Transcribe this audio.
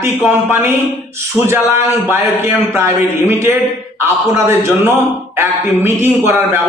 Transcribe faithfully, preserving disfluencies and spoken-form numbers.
একটি company Suzlon biochem private limited আপনাদের জন্য একটি মিটিং করার ব্যবস্থা।